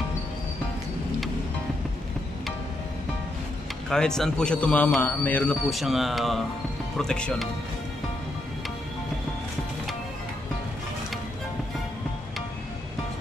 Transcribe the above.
Kahit saan po siya tumama, mayroon na po siyang protection.